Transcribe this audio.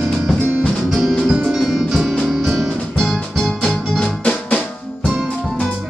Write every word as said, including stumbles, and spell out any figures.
(no speech)